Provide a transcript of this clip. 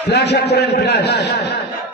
Flash করেন, flash.